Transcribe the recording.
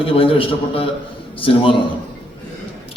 എനിക്ക് ഭയങ്കര ഇഷ്ടപ്പെട്ട സിനിമകളാണ്.